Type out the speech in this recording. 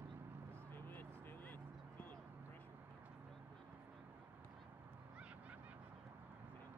Stay with, stay with. Come on, pressure.